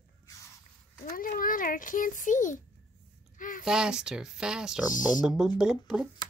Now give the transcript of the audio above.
I'm underwater. I can't see. Faster, faster.